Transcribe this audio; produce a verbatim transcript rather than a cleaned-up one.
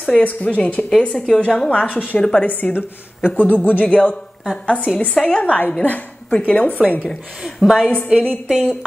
Fresco, viu, gente? Esse aqui eu já não acho o cheiro parecido com o do Good Girl. Assim, ele segue a vibe, né? Porque ele é um flanker. Mas ele tem